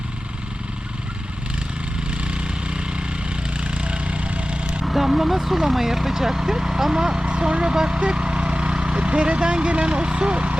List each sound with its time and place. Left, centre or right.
2.0 s a sound: right
4.6 s vehicle: right
4.9 s speech: centre
6.9 s speech: right